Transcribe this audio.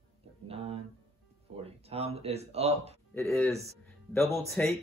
39, 40. Time is up. It is Double Take.